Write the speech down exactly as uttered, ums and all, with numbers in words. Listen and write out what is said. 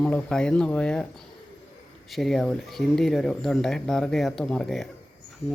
നമ്മൾ ഭയന്ന് പോയാൽ ശരിയാവില്ല. ഹിന്ദിയിലൊരു ഇതുണ്ട്, ഡർ ഗയാ തോ മർ ഗയാ. എന്ന്.